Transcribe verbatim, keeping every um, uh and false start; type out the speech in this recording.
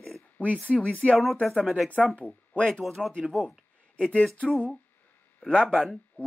We see, we see our Old Testament example where it was not involved. It is true, Laban, who